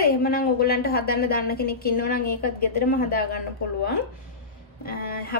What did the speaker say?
එහෙමනම් ඔයගොල්ලන්ට හදන්න දන්න කෙනෙක් ඉන්නවා නම් ඒකත් ගෙදරම හදාගන්න පුළුවන්.